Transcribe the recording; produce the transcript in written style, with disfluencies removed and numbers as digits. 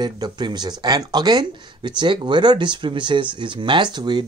The premises, and again we check whether this premises is matched with.